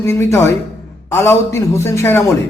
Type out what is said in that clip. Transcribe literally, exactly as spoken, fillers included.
নির্মিত হয় আলাউদ্দিন হোসেন শাহের আমলে।